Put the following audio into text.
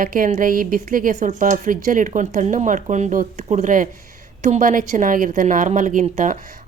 ಯಾಕೆ ಅಂದರೆ ಈ ಬಿಸಿಲಿಗೆ ಸ್ವಲ್ಪ ಫ್ರಿಜ್ಜಲ್ಲಿ ಇಟ್ಕೊಂಡು ತಣ್ಣಗೆ ಮಾಡಿಕೊಂಡು ಕುಡಿದ್ರೆ ತುಂಬಾ ಚೆನ್ನಾಗಿರುತ್ತೆ ನಾರ್ಮಲ್ಗಿಂತ.